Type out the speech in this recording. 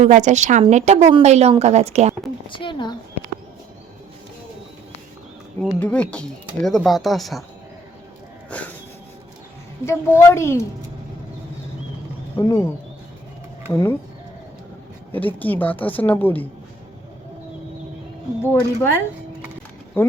গাছ, আর সামনেরটা বোম্বাই লঙ্কা গাছ। উঠছে না। উঠবে কি? এটা তো বাতাসা। এটা বড়ি। অনু, অনু, এটা কি বাতাসা না বড়ি? বড়ি বল। অনু।